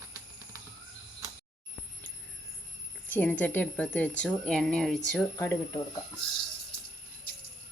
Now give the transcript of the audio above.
ചീനച്ചട്ടി അടുപ്പത്ത് വെച്ചു, എണ്ണ ഒഴിച്ചു, കടുകിട്ട് കൊടുക്കാം.